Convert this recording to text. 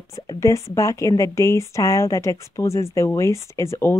This back in the day style that exposes the waist is also